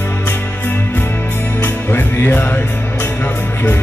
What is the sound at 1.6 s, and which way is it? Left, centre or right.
Music, left.